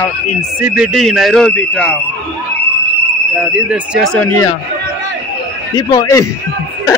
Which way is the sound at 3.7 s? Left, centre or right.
Centre.